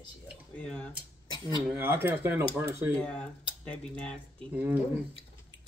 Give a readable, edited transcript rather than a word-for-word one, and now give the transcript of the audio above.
Yeah. Yeah, I can't stand no burnt seed. Yeah, they be nasty. Mm-hmm.